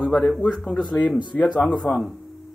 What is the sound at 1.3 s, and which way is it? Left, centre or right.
Speech, left.